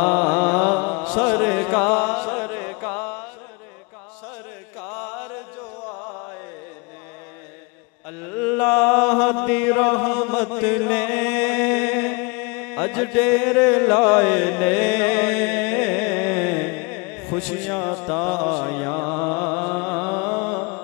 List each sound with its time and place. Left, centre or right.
0.0 s mantra: left
1.2 s music: centre
4.7 s music: left
5.9 s music: left
8.2 s a sound: left
9.5 s chant: centre
10.5 s music: left
11.3 s a sound: centre
11.8 s mantra: left
13.4 s music: centre
17.6 s mantra: centre